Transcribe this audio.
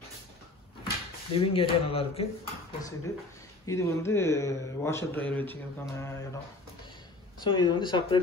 Living area நல்லாயிருக்கு. Plus இது வந்து வாஷர் ட்ரையர் வச்சுக்கிறதுக்கான இடம். ஸோ இது வந்து செப்பரேட்.